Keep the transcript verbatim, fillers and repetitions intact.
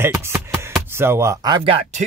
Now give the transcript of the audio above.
So uh, I've got two.